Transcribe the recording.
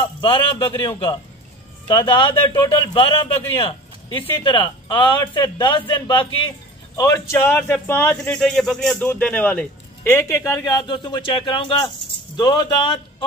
12 बकरियों का तादाद है, टोटल 12 बकरियां। इसी तरह 8 से 10 दिन बाकी और 4 से 5 लीटर ये बकरियां दूध देने वाले। एक एक करके आप दोस्तों को चेक कराऊंगा। दो दांत।